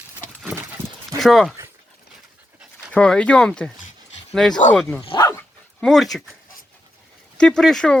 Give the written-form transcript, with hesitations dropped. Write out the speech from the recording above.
Що? Що, йдемте на исходну. Мурчик, ти прийшов.